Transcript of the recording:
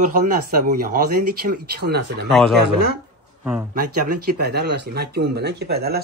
Xil narsa bo'lgan. Hozir endi ikki xil narsada makka bilan kepakni aralashtirgan, makka un bilan kepakni.